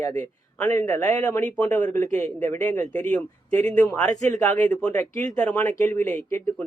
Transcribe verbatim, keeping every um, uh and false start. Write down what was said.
ஆனால் இந்த லயோலா மணி போன்றவர்களுக்கு இந்த விடயங்கள் தெரியும். தெரிந்தும் அரசியலுக்காக இது போன்ற கீழ்த்தரமான கேள்விகளை கேட்டுக்கொண்டு.